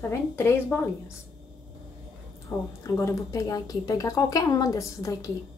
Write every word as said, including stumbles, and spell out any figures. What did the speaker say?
Tá vendo? Três bolinhas. Ó, agora eu vou pegar aqui, pegar qualquer uma dessas daqui.